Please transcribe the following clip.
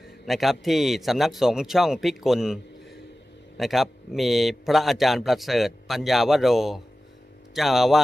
นะครับที่สำนักสงฆ์ช่องพิกุล นะครับมีพระอาจารย์ประเสริฐปัญญาวโร เจ้าอาวาส